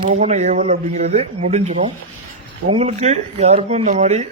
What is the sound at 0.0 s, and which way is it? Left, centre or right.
Speech, right.